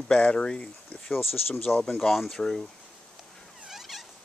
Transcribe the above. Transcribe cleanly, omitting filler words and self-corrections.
Battery, the fuel system's all been gone through.